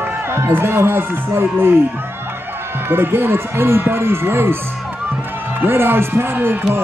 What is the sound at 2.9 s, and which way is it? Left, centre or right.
Speech, right.